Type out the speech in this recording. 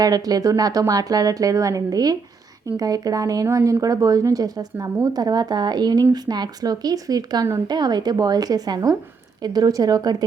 మాట్లాడట్లేదు, నాతో మాట్లాడట్లేదు అనింది. ఇంకా ఇక్కడ నేను అంజన్ కూడా భోజనం చేసేస్తున్నాము. తర్వాత ఈవినింగ్ స్నాక్స్లోకి స్వీట్ కార్న్ ఉంటే అవైతే బాయిల్ చేశాను. ఇద్దరు చెరొకటి.